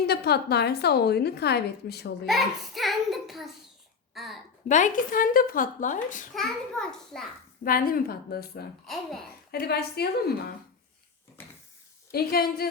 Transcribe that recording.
Kimde patlarsa o oyunu kaybetmiş oluyor. Ben sen de patla. Belki sende patlar. Sen de patla. Bende mi patlasın? Evet. Hadi başlayalım mı? İlk önce